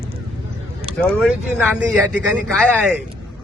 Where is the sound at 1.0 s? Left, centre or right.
Centre.